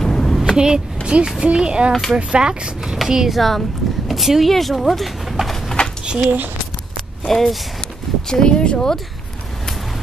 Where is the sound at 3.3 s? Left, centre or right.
Centre.